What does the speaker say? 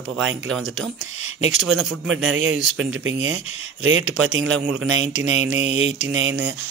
அப்போ வாங்கிக்கலாம் வந்துட்டோம். நெக்ஸ்ட்டு பார்த்தா ஃபுட் மேட் நிறைய யூஸ் பண்ணிருப்பீங்க. ரேட்டு பார்த்தீங்களா உங்களுக்கு 99, 89.